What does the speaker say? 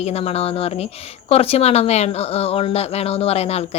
മണമെന്ന് പറഞ്ഞ് കുറച്ച് മണം വേണമെന്ന് പറയുന്ന ആൾക്കാർ.